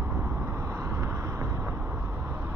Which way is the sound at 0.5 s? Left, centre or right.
Right.